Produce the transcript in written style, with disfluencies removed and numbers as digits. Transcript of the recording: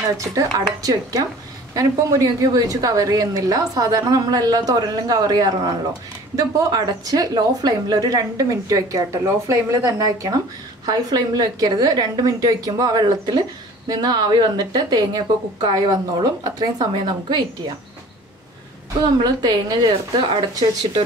വെച്ചിട്ട് അടച്ചു വെക്കാം. ഞാനിപ്പോൾ മുരിങ്ങയ്ക്ക ഉപയോഗിച്ച് കവർ ചെയ്യുന്നില്ല. സാധാരണ നമ്മളെല്ലാ തോരനിലും കവർ ചെയ്യാറാണല്ലോ. ഇതിപ്പോൾ അടച്ച് ലോ ഫ്ലെയിമിൽ ഒരു 2 മിനിറ്റ് വെക്കാം കേട്ടോ. ലോ ഫ്ലെയിമിൽ തന്നെ വെക്കണം, ഹൈ ഫ്ലെയിമിൽ വെക്കരുത്. 2 മിനിറ്റ് വെക്കുമ്പോൾ ആ വെള്ളത്തിൽ നിന്ന് ആവി വന്നിട്ട് തേങ്ങയൊക്കെ കുക്കായി വന്നോളും. അത്രയും സമയം നമുക്ക് വെയിറ്റ് ചെയ്യാം. ഇപ്പോൾ നമ്മൾ തേങ്ങ ചേർത്ത് അടച്ചു വെച്ചിട്ട്